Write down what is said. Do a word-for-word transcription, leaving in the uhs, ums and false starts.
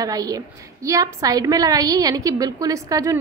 लगाइए। ये आप साइड में लगाइए, यानी कि बिल्कुल इसका जो।